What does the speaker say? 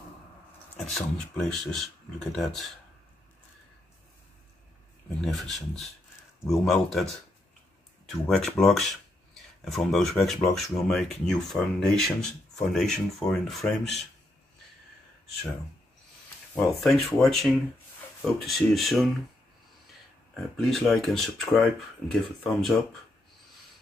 At some places, look at that. Magnificent. We'll melt that to wax blocks, and from those wax blocks we'll make new foundation for in the frames. So, well, thanks for watching. Hope to see you soon. Please like and subscribe and give a thumbs up.